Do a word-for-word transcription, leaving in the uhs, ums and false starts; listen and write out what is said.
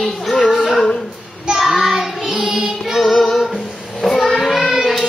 Dormi tu.